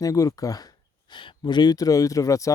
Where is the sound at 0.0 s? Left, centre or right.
Left.